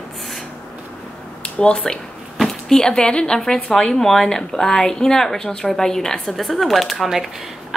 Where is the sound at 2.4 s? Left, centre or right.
Centre.